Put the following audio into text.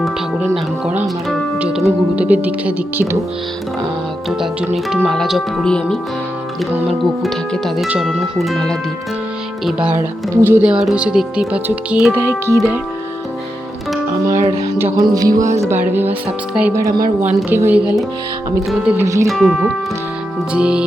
ঠাকুরের নাম করা, আমার যেহেতু আমি গুরুদেবের দীক্ষায় দীক্ষিত, তো তার জন্য একটু মালা জপ করি আমি, এবং আমার গপু থাকে তাদের চরণেও ফুলমালা দিই। এবার পুজো দেওয়া রয়েছে, দেখতেই পাচ্ছ কে দেয় কী দেয়। আমার যখন ভিউয়ার্স বাড়বে বা সাবস্ক্রাইবার আমার 1K হয়ে গেলে আমি তোমাদের রিভিল করব যে।